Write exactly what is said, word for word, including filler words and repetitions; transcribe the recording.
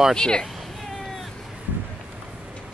Aren't you?